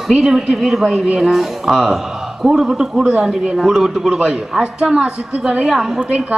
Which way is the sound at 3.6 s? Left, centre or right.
Centre.